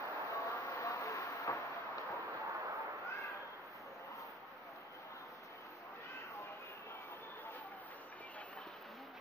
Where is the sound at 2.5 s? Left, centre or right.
Right.